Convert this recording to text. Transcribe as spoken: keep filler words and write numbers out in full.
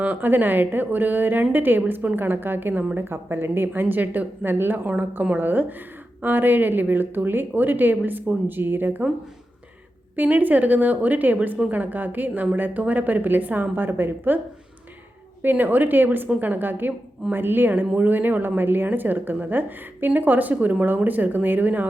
അതിനായിട്ട് ഒരു രണ്ട് ടേബിൾ സ്പൂൺ കണക്കാക്കി നമ്മുടെ കപ്പലണ്ടിയും അഞ്ചെട്ട് നല്ല ഉണക്കമുളക്, ആറേഴല്ലി വെളുത്തുള്ളി, ഒരു ടേബിൾ സ്പൂൺ ജീരകം, പിന്നീട് ചേർക്കുന്നത് ഒരു ടേബിൾ സ്പൂൺ കണക്കാക്കി നമ്മുടെ തുവരപ്പരിപ്പിലെ സാമ്പാർ പരിപ്പ്, പിന്നെ ഒരു ടേബിൾ സ്പൂൺ കണക്കാക്കി മല്ലിയാണ്, മുഴുവനേ ഉള്ള മല്ലിയാണ് ചേർക്കുന്നത്. പിന്നെ കുറച്ച് കുരുമുളകും കൂടി ചേർക്കുന്നത്, എരിവിന്.